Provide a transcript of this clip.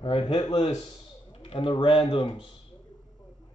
All right, Hitless and the randoms.